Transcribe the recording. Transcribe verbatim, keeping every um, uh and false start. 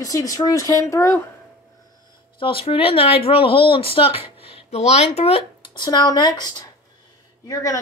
You can see the screws came through. It's all screwed in. Then I drilled a hole and stuck the line through it. So now next, you're gonna